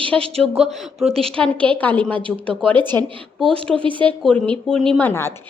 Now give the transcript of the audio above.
বিশ্বাসযোগ্য প্রতিষ্ঠানকে কালিমাযুক্ত করেছেন পোস্ট অফিসের কর্মী পূর্ণিমা নাথ।